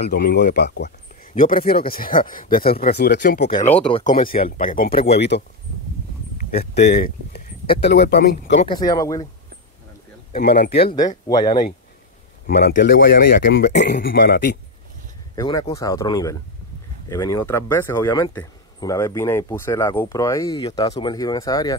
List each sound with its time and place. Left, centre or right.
0.1 s speech: left; by 9.3 s centre
10.3 s speech: left
11.2 s speech: centre
12.4 s speech: left
15.3 s speech: centre